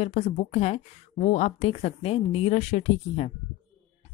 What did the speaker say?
मेरे पास बुक है, वो आप देख सकते हैं, नीरज सेठी की है।